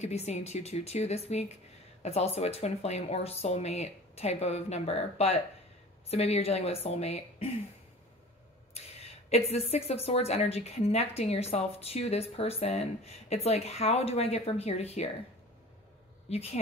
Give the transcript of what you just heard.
Could be seeing 222 this week. That's also a twin flame or soulmate type of number. But so maybe you're dealing with a soulmate. It's the Six of Swords energy connecting yourself to this person. It's like, how do I get from here to here? You can't.